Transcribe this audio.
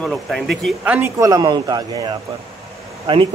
Of time. देखिए unequal amount आ गया यहाँ पर, अनइक्वल।